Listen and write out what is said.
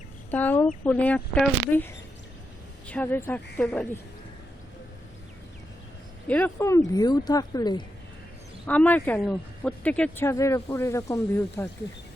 তাও 7:45 অবধি ছাদে থাকতে পারি। এরকম ভিউ থাকলে আমার কেন, প্রত্যেকের ছাদের ওপর এরকম ভিউ থাকে।